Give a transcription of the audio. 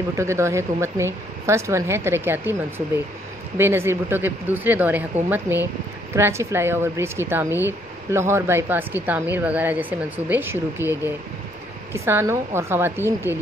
भुट्टो के दौर हुकूमत में फर्स्ट वन है तरक्याती मनसूबे। बेनज़ीर भुट्टो के दूसरे दौर हुकूमत में कराची fly over bridge की तामीर, लाहौर बाईपास की तामीर वगैरह जैसे मनसूबे शुरू किए गए। किसानों और ख़वातीन के लिए।